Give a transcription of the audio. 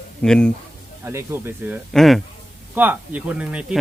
เงิน เอาเลขทูบไปซื้อ เออ ก็อีกคนหนึ่งในที่